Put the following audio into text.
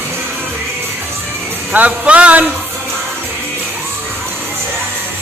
Have fun!